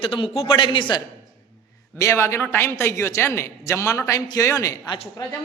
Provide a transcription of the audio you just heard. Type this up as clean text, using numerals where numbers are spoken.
તો મૂકવું પડે કે નહીં સર? 2 વાગ્યાનો ટાઈમ થઈ ગયો છે ને, જમવાનો ટાઈમ થયો ને, આ છોકરા જમે.